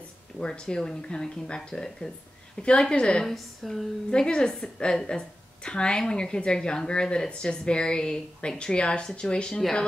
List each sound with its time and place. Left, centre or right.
0.4 s a woman's voice: centre
3.3 s a woman's voice: centre
4.1 s a woman's voice: centre